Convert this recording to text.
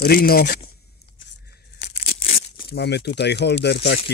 Rhino. Mamy tutaj holder taki.